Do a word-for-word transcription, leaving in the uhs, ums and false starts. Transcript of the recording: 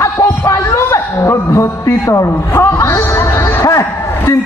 କୋଉଠୁ ଆଣିଲୁ ବେ? ତୋ ଧୋତି ତଳୁ। ହଁ। ଚିନ୍ତା।